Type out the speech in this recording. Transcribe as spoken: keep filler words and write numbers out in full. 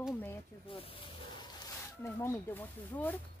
Arrumei a tesoura. Meu irmão me deu uma tesoura.